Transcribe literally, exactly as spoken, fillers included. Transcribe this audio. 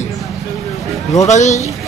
Rotary.